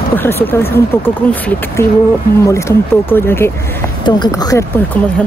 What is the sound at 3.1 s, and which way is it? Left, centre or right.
Speech, centre.